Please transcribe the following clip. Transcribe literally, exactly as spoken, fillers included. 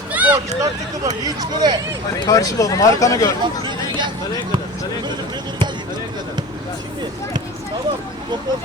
Gol çıkart takımı. Yiğit kale. Hadi karşıla oğlum, arkanı gör. Kaleye kadar, kaleye kadar. Kaleye kadar. Şimdi tamam. Top.